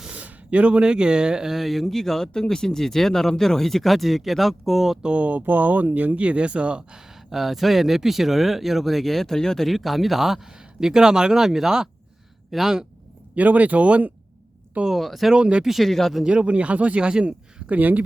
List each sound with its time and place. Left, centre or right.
0.1 s speech: right
1.5 s speech: centre
5.0 s speech: right
5.5 s speech: right
7.3 s speech: centre
9.6 s speech: centre
12.5 s speech: centre
13.3 s speech: right
14.8 s speech: centre
15.4 s speech: right
15.6 s speech: centre
15.9 s speech: centre
16.2 s speech: right
17.7 s speech: right